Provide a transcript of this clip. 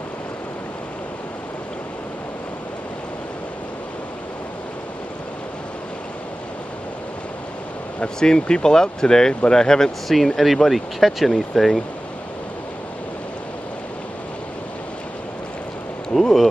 I've seen people out today, but I haven't seen anybody catch anything. Ooh,